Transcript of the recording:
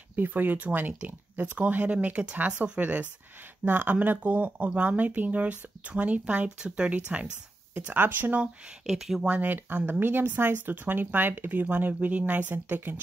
before you do anything. Let's go ahead and make a tassel for this. Now I'm going to go around my fingers 25 to 30 times. It's optional. If you want it on the medium size, do 25. If you want it really nice and thick and